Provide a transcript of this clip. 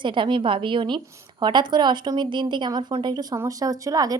সেটা আমি ভাবিও নি। হঠাৎ করে অষ্টমীর দিন থেকে আমার ফোনটা একটু সমস্যা হচ্ছিলো। আগের।